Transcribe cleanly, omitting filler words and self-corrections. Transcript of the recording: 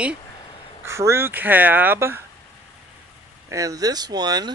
Crew cab. And this one